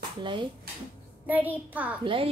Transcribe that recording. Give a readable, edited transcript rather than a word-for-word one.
Ladybug.